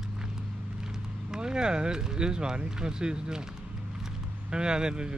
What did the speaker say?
Oh yeah, it is Ronnie. Come see what's doing. I mean, I never.